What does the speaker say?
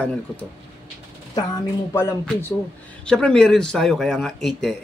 Channel ko to. Dami mo palang page. Oh. Siyempre may reels tayo, kaya nga 8 eh.